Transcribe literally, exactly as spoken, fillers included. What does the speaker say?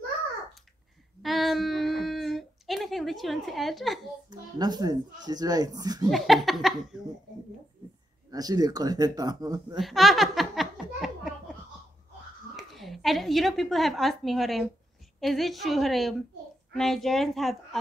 Um, anything that you want to add? Nothing. She's right. I should have correct am. And you know, people have asked me, Hore, is it true, Hore, Nigerians have